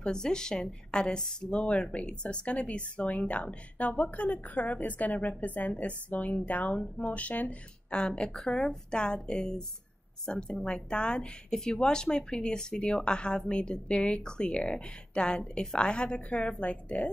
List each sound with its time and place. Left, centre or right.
0.0 s a woman's voice: centre
7.9 s a woman's voice: centre